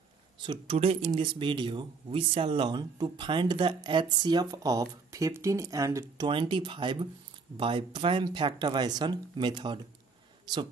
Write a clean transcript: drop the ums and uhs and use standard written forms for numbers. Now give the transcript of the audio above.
So today in this video we shall learn to find the HCF of 15 and 25 by prime factorization method. So